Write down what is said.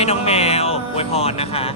น้องแมวอวยพรนะคะ